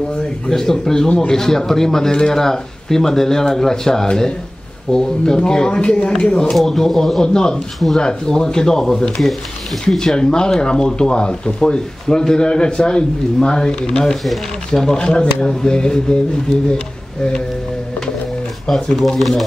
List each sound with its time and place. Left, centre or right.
0.5 s speech: centre
6.5 s speech: centre
9.8 s speech: centre
18.7 s speech: centre